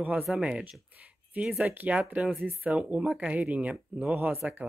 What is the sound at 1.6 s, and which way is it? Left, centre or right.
Speech, right.